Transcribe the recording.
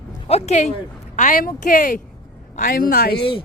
Окей, I'm okay. I'm nice.